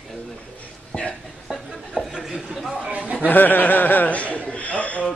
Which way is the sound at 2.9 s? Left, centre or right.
Right.